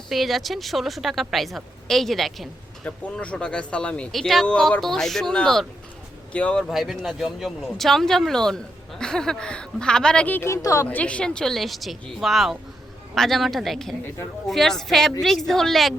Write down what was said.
পেয়ে যাচ্ছেন 1600 টাকা প্রাইস হবে। এই যে দেখেন, এটা 1500 টাকায় সালামি। এটা কত সুন্দর। কেউ আবার ভাইবেন না জমজম লোন। জমজম লোন ভাবার আগেই কিন্তু অবজেকশন চলে এসেছে। ওয়াও, পাজামাটা দেখেন। ফিয়ার্স, ফ্যাব্রিক্স ধরলে।